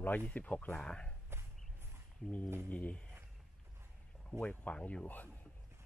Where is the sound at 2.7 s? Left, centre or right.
Left.